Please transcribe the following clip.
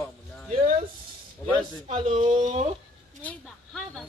Yes. Yes, hello. Neighbor, have a